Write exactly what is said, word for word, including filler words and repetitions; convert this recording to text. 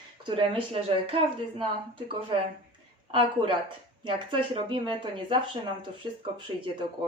Które myślę, że każdy zna, tylko że akurat jak coś robimy, to nie zawsze nam to wszystko przyjdzie do głowy.